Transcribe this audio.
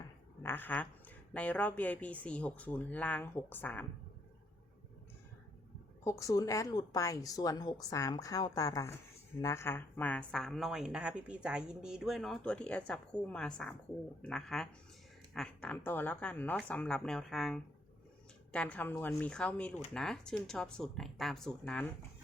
นะคะ ในรอบ VIP 460 ล่าง 63 60 แอดหลุดไปส่วน 63 เข้าตารางนะคะ มา 3 หน่อยนะคะ พี่ๆจ๋ายินดีด้วยเนาะตัวที่แอดจับคู่มา 3 คู่นะคะ อ่ะตามต่อแล้วกันเนาะสำหรับแนวทาง การคำนวณมีเข้ามีหลุดนะ ชื่นชอบสูตรไหนตามสูตรนั้น